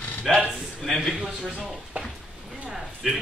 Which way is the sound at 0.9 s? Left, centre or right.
Centre.